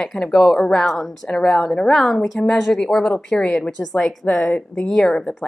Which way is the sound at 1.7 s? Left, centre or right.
Left.